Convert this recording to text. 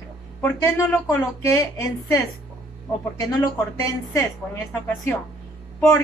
¿Por qué no lo coloqué en sesgo? ¿O por qué no lo corté en sesgo en esta ocasión?